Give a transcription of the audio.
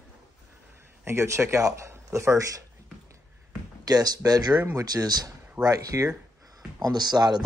And go check out the first guest bedroom, which is right here on the side of the